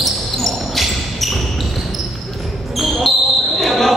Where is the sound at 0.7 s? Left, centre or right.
Centre.